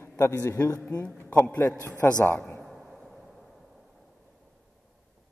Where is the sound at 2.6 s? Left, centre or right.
Centre.